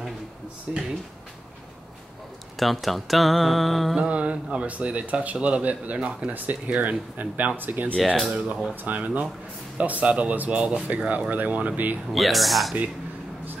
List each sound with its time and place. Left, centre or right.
0.7 s speech: centre
2.6 s speech: centre
4.1 s speech: right
8.3 s speech: right
12.1 s speech: centre